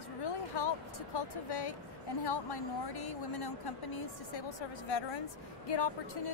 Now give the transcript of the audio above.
Really helped to cultivate and help minority women-owned companies, disabled service veterans get opportunities.